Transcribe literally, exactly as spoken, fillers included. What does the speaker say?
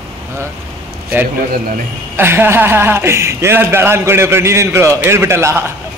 ನಾನೇ. ಹೇಳೋದು ಬೇಡ ಅನ್ಕೊಂಡೆ ಬ್ರೋ, ನೀನೇನು ಬ್ರೋ ಹೇಳ್ಬಿಟ್ಟಲ್ಲ.